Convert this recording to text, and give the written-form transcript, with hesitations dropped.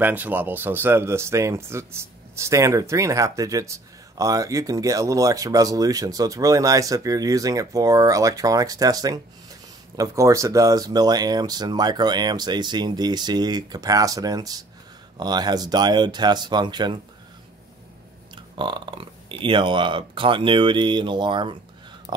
Bench level. So instead of the same standard 3.5 digits, you can get a little extra resolution. So it's really nice if you're using it for electronics testing. Of course, it does milliamps and microamps, AC and DC, capacitance. Has diode test function. Continuity and alarm.